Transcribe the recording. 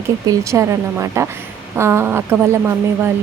పిలిచారన్నమాట. అక్క వాళ్ళ మమ్మీ వాళ్ళు.